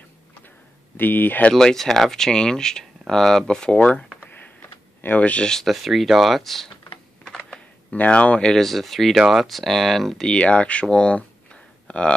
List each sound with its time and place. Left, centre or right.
0.9 s speech: left
1.5 s speech: centre
5.0 s speech: left
5.4 s speech: centre
5.7 s speech: centre
7.2 s a sound: centre
7.9 s speech: left
8.5 s speech: centre
10.2 s speech: left